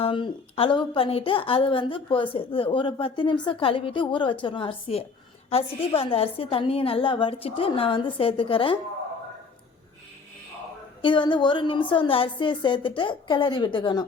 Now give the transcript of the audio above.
அளவு பண்ணிவிட்டு அதை வந்து ஒரு 10 நிமிஷம் கழுவிட்டு ஊற வச்சிடணும் அரிசியை. அரைச்சிட்டு இப்போ அந்த அரிசியை தண்ணியை நல்லா வடிச்சிட்டு நான் வந்து சேர்த்துக்கிறேன். இது வந்து ஒரு நிமிஷம் அந்த அரிசியை சேர்த்துட்டு கிளறி விட்டுக்கணும்.